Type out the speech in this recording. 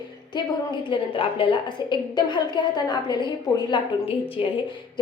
ते भरून घेतल्यानंतर आपल्याला असे एकदम हलक्या हाताने आपल्याला ही पोळी लाटून घ्यायची आहे.